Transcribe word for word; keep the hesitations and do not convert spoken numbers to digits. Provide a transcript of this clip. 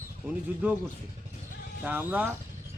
উনি যুদ্ধও করছে। তা আমরা।